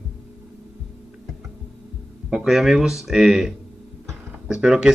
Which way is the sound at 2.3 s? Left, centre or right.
Centre.